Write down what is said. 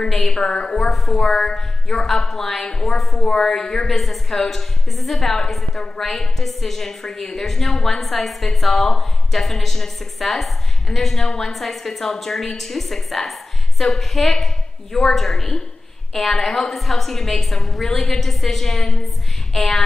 Neighbor or for your upline or for your business coach. This is about, is it the right decision for you? There's no one size fits all definition of success, and there's no one size fits all journey to success. So pick your journey, and I hope this helps you to make some really good decisions. And